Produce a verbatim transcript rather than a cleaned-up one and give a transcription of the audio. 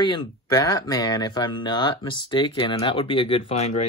Batman, if I'm not mistaken, and that would be a good find right